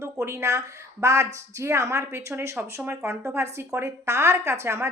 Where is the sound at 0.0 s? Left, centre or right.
Right.